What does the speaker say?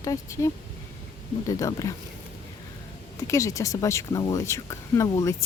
Та й буде добре. Таке життя собачок на вулиці.